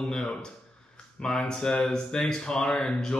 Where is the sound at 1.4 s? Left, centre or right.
Left.